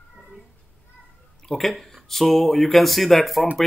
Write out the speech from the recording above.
Okay, so you can see that from